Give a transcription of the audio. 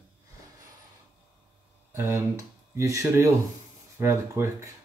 And you should heal fairly quick.